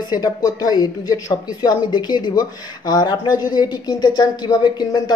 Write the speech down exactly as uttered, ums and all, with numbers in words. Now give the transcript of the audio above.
Set up করতে হয়, এ to Z সব কিছু আমি দেখিয়ে দিব। আর আপনারা যদি এটি কিনতে চান, কিভাবে কিনবেন?